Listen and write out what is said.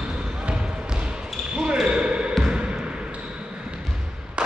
Góry!